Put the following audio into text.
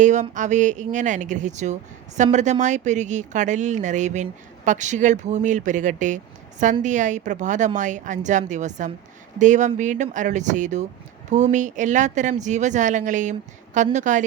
ദൈവം അവയെ ഇങ്ങനെ അനുഗ്രഹിച്ചു: സമൃദ്ധമായി പെരുകി കടലിൽ നിറയുവിൻ, പക്ഷികൾ ഭൂമിയിൽ പെരുകട്ടെ. സന്ധ്യയായി പ്രഭാതമായി അഞ്ചാം ദിവസം. ദൈവം വീണ്ടും അരുളിച്ചെയ്തു, ഭൂമി എല്ലാത്തരം ജീവജാലങ്ങളെയും കന്നുകാലികളെയും.